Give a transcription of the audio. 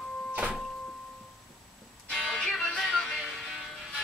Give a little bit.